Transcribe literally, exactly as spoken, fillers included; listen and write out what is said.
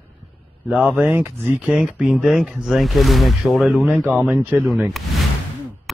Լավ ենք, ձիգ ենք, պինդ ենք, զենք էլ ունենք, շոր էլ ունենք, ամեն ինչ էլ ունենք։